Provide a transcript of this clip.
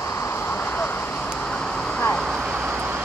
はい。